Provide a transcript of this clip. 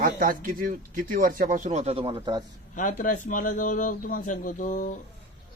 हा त्रास किती किती वर्षापासून होता तुम्हाला त्रास? हा त्रास मला जवळजवळ तुम्हाला सांगतो.